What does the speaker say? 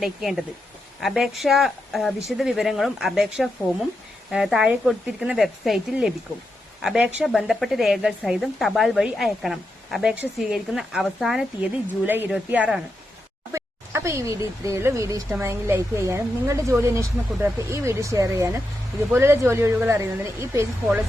അടയ്ക്കേണ്ടത്. അപേക്ഷ വിശദ വിവരങ്ങളും അപേക്ഷാ ഫോമും താഴെ കൊടുത്തിരിക്കുന്ന വെബ്സൈറ്റിൽ ലഭിക്കും. അപേക്ഷ ബന്ധപ്പെട്ട രേഖകൾ സഹിതം തപാൽ വഴി അയക്കണം. അപേക്ഷ സ്വീകരിക്കുന്ന അവസാന തീയതി ജൂലൈ 26 ആണ്. അപ്പൊ ഈ വീഡിയോ ഇത്രയേ ഉള്ളൂ. വീഡിയോ ഇഷ്ടമായെങ്കിൽ ലൈക്ക് ചെയ്യാനും നിങ്ങളുടെ ജോലി അന്വേഷിക്കുന്ന കൂട്ടുകാർക്ക് ഈ വീഡിയോ ഷെയർ ചെയ്യാനും ഇതുപോലുള്ള ജോലി ഒഴിവുകൾ അറിയുന്നതിന് ഈ പേജ് ഫോളോ.